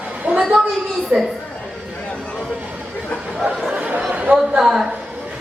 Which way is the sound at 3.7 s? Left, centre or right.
Right.